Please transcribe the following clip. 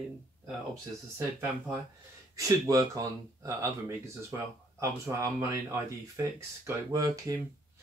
Obviously, as I said, Vampire should work on other Amigas as well. I'm running IDEFix, got it working.